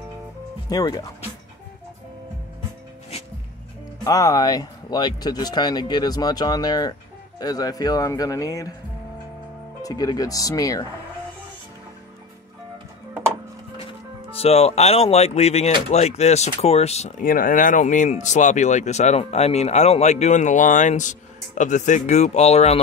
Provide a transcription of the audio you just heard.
Here we go. I like to just kind of get as much on there as I feel I'm going to need to get a good smear. So I don't like leaving it like this, of course, and I don't mean sloppy like this. I don't like doing the lines of the thick goop all around the